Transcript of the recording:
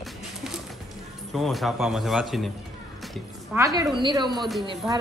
શું છાપામાં છે વાંચીને? ભાગેડું નીરવ મોદીને.